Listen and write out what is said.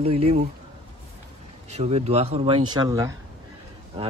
লইলিমু। সবে দোয়া করবা ইনশাল্লাহ। আর